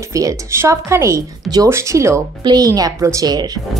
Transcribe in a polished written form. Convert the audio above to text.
Midfield সবখানেই জোশ ছিল প্লেয়িং অ্যাপ্রোচের।